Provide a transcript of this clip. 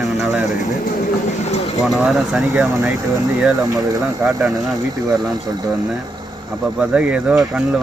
நிலம் இருக்குது. போன வாரம் சனிக்கிழமை நைட்டு வந்து 7:50க்கெல்லாம் காட்டாண்டு தான் வீட்டுக்கு வரலான்னு சொல்லிட்டு வந்தேன். அப்போ பார்த்தா ஏதோ கண்ணில்.